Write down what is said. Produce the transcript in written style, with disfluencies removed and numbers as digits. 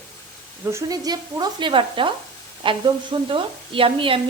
রসুনের যে পুরো ফ্লেভারটা একদম সুন্দর ইয়াম্মি ইয়াম্মি।